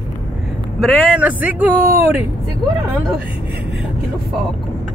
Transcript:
Brena, segure! Segurando. Aqui no foco.